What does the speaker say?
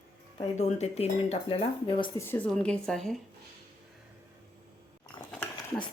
आता हे 2 ते 3 मिनिट आपल्याला व्यवस्थित शिजवून घ्यायचं आहे. मस्त.